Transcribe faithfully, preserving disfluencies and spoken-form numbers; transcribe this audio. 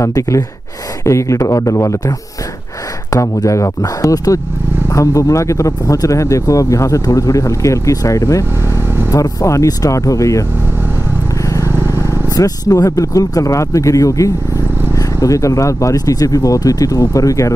शांति के लिए एक एक लीटर और डलवा लेते हैं, काम हो जाएगा अपना। दोस्तों हम बुमला की तरफ पहुंच रहे हैं। देखो अब यहाँ से थोड़ी थोड़ी हल्की हल्की साइड में बर्फ़ आनी स्टार्ट हो गई है। फ्रेश स्नो है बिल्कुल, कल रात में गिरी होगी क्योंकि कल रात बारिश नीचे भी बहुत हुई थी, तो ऊपर भी कह रहे।